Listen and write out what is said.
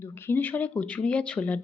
দক্ষিণেশ্বরে কচুরি আর ছোলার।